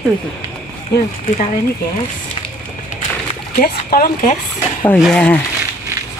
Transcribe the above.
Itu. Yuk, kita ini, guys. Guys, tolong, guys. Oh ya.